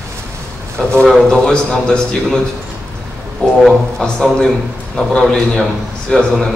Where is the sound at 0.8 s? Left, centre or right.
Centre.